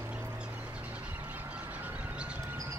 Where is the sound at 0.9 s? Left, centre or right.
Centre.